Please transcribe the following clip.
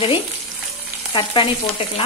Cut பண்ணி போட்டுக்கலாம்.